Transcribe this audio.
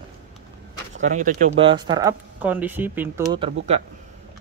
Sekarang kita coba start up kondisi pintu terbuka.